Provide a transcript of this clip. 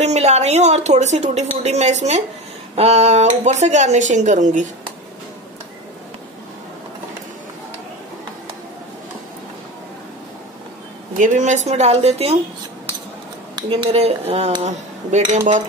मिला रही हूँ और थोड़ी सी टूटी फ्रूटी मैं इसमें ऊपर से गार्निशिंग करूंगी। ये भी मैं इसमें डाल देती हूँ। ये मेरे बेटियां बहुत।